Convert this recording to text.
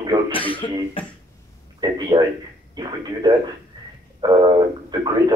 PVG API. If we do that, the grid.